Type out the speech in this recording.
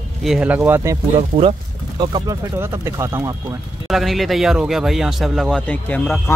ये है, लगवाते हैं पूरा का पूरा, तो कपलर फिट होगा तब दिखाता हूँ आपको मैं। लगने के लिए तैयार हो गया भाई, यहाँ से अब लगवाते हैं कैमरा।